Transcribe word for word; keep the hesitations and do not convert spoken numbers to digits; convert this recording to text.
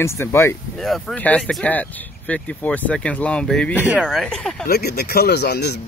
Instant bite. Yeah, free bait Cast the too. catch. fifty-four seconds long, baby. Yeah, right? Look at the colors on this.